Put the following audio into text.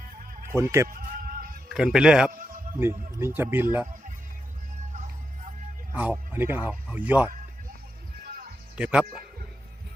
คนเก็บ กันไปเรื่อยครับ นี่อันนี้จะบินแล้ว เอา อันนี้ก็เอา เอายอด เก็บครับ